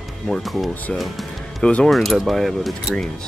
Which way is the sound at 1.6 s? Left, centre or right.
Left.